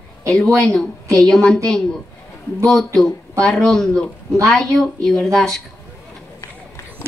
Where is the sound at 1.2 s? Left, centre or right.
Centre.